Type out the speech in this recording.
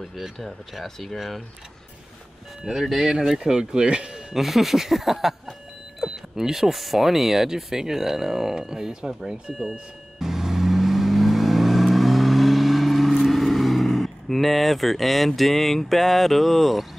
Good to have a chassis ground. Another day, another code clear. You're so funny. How'd you figure that out? I use my brainsicles. Never ending battle.